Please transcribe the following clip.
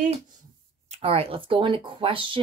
All right, let's go into question